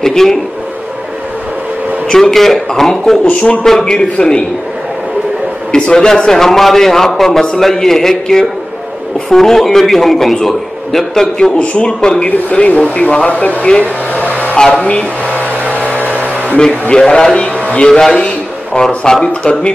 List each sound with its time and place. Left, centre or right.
0.0 s a sound: centre
2.0 s a man's voice: centre
5.7 s a man's voice: centre
11.5 s speech: left
12.3 s speech: left
14.1 s a sound: left
14.5 s speech: left
15.7 s a sound: left
17.1 s a man's voice: centre